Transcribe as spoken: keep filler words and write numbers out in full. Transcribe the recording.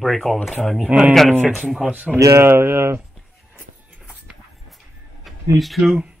Break all the time. You know, I gotta fix them constantly. Yeah, yeah. These two.